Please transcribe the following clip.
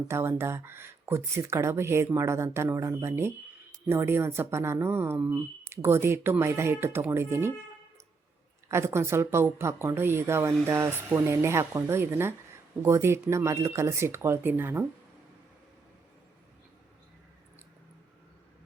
ಅಂತ ಒಂದು ಕುದಿಸಿದ ಕಡಬು ಹೇಗೆ ಮಾಡೋದಂತ ನೋಡೋಣ ಬನ್ನಿ. ನೋಡಿ, ಒಂದು ಸ್ವಲ್ಪ ನಾನು ಗೋಧಿ ಹಿಟ್ಟು, ಮೈದಾ ಹಿಟ್ಟು ತೊಗೊಂಡಿದ್ದೀನಿ. ಅದಕ್ಕೊಂದು ಸ್ವಲ್ಪ ಉಪ್ಪು ಹಾಕ್ಕೊಂಡು, ಈಗ ಒಂದು ಸ್ಪೂನ್ ಎಣ್ಣೆ ಹಾಕ್ಕೊಂಡು ಇದನ್ನು ಗೋಧಿ ಹಿಟ್ಟನ್ನ ಮೊದಲು ಕಲಸಿಟ್ಕೊಳ್ತೀನಿ ನಾನು.